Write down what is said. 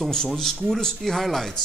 Sons escuros e highlights.